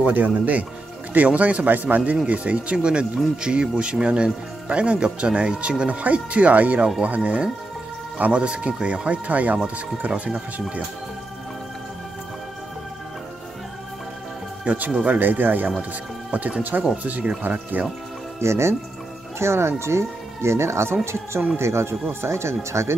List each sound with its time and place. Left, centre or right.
0.0 s speech: right
8.2 s speech: centre
14.6 s speech: right
16.3 s speech: centre
18.4 s speech: right